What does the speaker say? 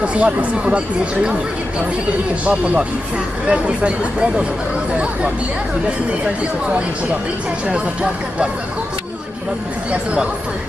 Скасувати всі податки в Україні, залишити тільки два податки. 5% з продажу, купляє платить, і 10% соціальний податок, получає зарплату, платить. Всі інші податки скасувати.